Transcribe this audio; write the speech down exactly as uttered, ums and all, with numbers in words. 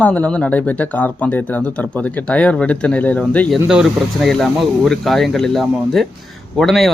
அதில் வந்து நடைபெற்ற கார் பந்தயத்தில் வந்து தற்போதைக்கு டயர் வெடித்த நிலையில் வந்து எந்த ஒரு பிரச்சனையும் இல்லாமல், ஒரு காயங்கள் இல்லாமல் வந்து உடனே.